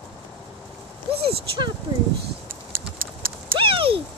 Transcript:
This is Choppers. Hey!